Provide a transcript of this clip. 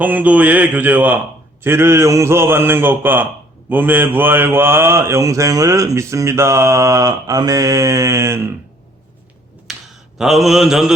성도의 교제와 죄를 용서받는 것과 몸의 부활과 영생을 믿습니다. 아멘. 다음은 전도.